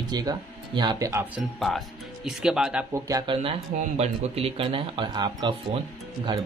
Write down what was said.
लीजिएगा यहाँ पे ऑप्शन पास। इसके बाद आपको क्या करना है, होम बटन को क्लिक करना है और आपका फ़ोन घर।